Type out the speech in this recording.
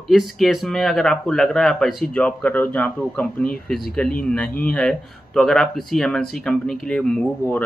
इस केस में अगर आपको लग रहा है आप ऐसी जॉब कर रहे हो जहाँ पे वो कंपनी फिजिकली नहीं है, तो अगर आप किसी एमएनसी कंपनी के लिए मूव हो रहे